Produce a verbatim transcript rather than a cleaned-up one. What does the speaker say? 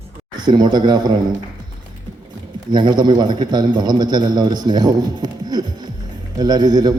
സിനിമാട്ടോഗ്രാഫറാണ്. ഞങ്ങൾ തമ്മിൽ വഴക്കിട്ടാലും ബഹളം വെച്ചാലെല്ലാം ഒരു സ്നേഹവും എല്ലാ രീതിയിലും.